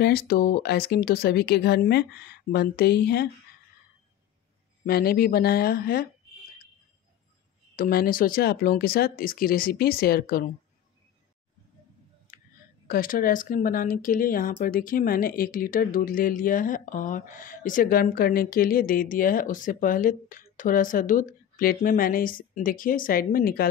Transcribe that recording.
Friends, तो ice cream तो सभी के घर में बनते ही हैं, मैंने भी बनाया है, तो मैंने सोचा आप लोगों के साथ इसकी रेसिपी शेयर करूं। Custard ice cream बनाने के लिए यहाँ पर देखिए मैंने 1 लीटर दूध ले लिया है और इसे गर्म करने के लिए दे दिया है। उससे पहले थोड़ा सा दूध प्लेट में मैंने इस देखिए साइड में निकाल।